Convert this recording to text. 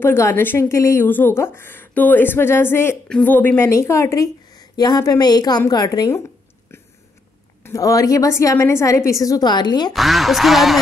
ऊपर गार्निशिंग के लिए यूज़ होगा, तो इस वजह से वो भी मैं नहीं काट रही। यहाँ पे मैं एक आम काट रही हूँ और ये बस यहाँ मैंने सारे पीसेस उतार लिए हैं। उसके बाद।